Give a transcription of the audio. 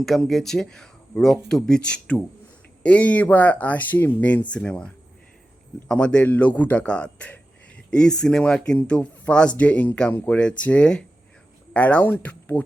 Income গেছে রক্তবীজ 2। এইবার আসি মেন সিনেমা, আমাদের লঘু ডাকাত। এই সিনেমা কিন্তু first day income করেছে অ্যারাউন্ড।